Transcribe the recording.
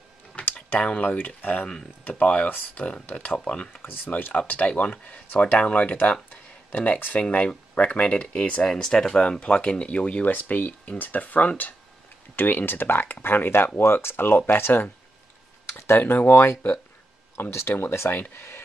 Download the BIOS, the top one, because it's the most up-to-date one. So I downloaded that. The next thing they recommended is instead of plugging your USB into the front, do it into the back. Apparently that works a lot better. Don't know why, but I'm just doing what they're saying.